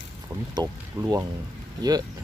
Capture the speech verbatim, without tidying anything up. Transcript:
ฝนตกร่วงเยอะ